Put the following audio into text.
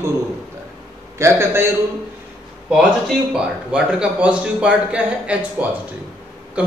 Rule होता है। क्या कहता है ये rule? Positive part, water का पॉजिटिव पार्ट क्या है? H positive.